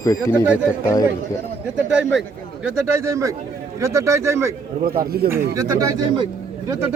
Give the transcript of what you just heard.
പെട്ടിന് 28,000 രൂപ. 28,050, 28,050, 28,050, 28,050, 28.